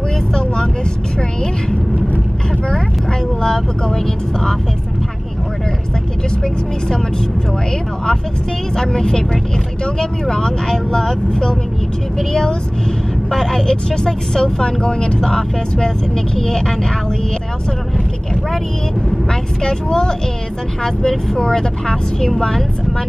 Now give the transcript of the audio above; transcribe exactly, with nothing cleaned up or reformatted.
Always the longest train ever. I love going into the office and packing orders. Like, it just brings me so much joy. You know, office days are my favorite days. Like, don't get me wrong, I love filming YouTube videos, but I, it's just like so fun going into the office with Nikki and Ali. I also don't have to get ready. My schedule is and has been for the past few months, Monday.